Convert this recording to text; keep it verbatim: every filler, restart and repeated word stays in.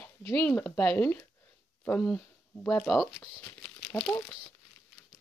Dream Bone from Webbox. Webbox?